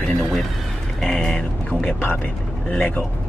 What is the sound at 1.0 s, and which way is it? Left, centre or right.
Speech, centre.